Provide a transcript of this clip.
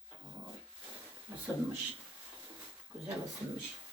Oy, ısınmış. Güzel ısınmış.